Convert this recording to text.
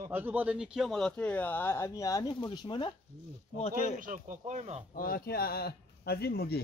از او بعد نی کیا مال آته امی حنیف مگی شما نه؟ ما آته کاکای ما. آته عظیم مگی.